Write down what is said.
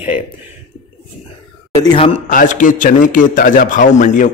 है। यदि हम आज के चने के ताज़ा भाव मंडियों।